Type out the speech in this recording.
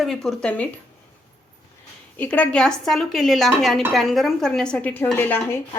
चवीपुरतं मीठ. इकडं गॅस चालू केलेला आहे आणि पॅन गरम करण्यासाठी ठेवलेला आहे.